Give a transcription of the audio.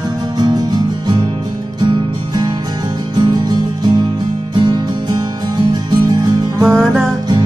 माना।